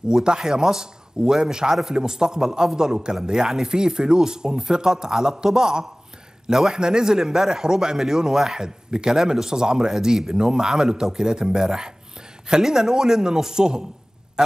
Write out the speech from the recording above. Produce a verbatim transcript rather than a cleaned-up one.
وتحيا مصر ومش عارف لمستقبل أفضل والكلام ده. يعني في فلوس أنفقت على الطباعة. لو إحنا نزل امبارح ربع مليون واحد بكلام الأستاذ عمرو أديب ان هم عملوا التوكيلات امبارح، خلينا نقول ان نصهم.